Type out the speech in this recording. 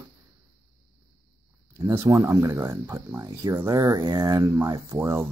In this one, I'm going to go ahead and put my hero there and my foil.